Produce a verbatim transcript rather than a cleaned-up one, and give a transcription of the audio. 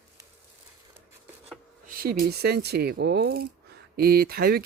십이 센티미터이고 이 다육이.